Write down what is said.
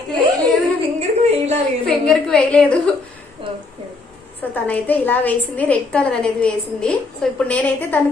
Finger కి వేయలేదు. So తనైతే ఇలా వేసింది, రెడ్ కలర్ అనేది వేసింది. సో ఇప్పుడు నేనైతే తను